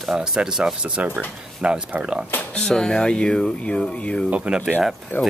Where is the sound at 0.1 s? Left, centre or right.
Centre.